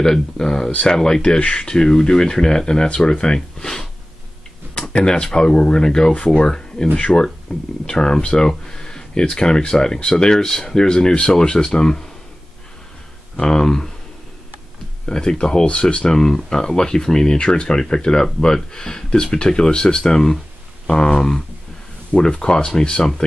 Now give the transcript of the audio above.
A satellite dish to do internet and that sort of thing. And that's probably where we're going to go for in the short term. So it's kind of exciting. So there's a new solar system. I think the whole system, lucky for me, the insurance company picked it up, but this particular system would have cost me something.